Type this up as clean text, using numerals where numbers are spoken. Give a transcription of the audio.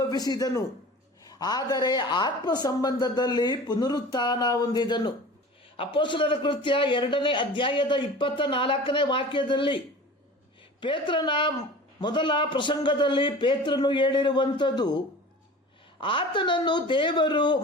ಅನುಭವಿಸಿದನು, ಆದರೆ ಆತ್ಮ ಸಂಬಂಧದಲ್ಲಿ ಪುನರುತ್ಥಾನ ಹೊಂದಿದನು. ಅಪೊಸ್ತಲರ ಕೃತ್ಯ 2ನೇ ಅಧ್ಯಾಯದ 24ನೇ ವಾಕ್ಯದಲ್ಲಿ ಪೇತ್ರನ ಮೊದಲ ಪ್ರಸಂಗದಲ್ಲಿ ಪೇತ್ರನು ಹೇಳಿರುವಂಥದ್ದು, ಆತನನ್ನು ದೇವರು.